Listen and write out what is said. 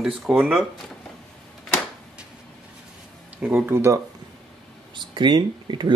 This corner, go to the screen, it will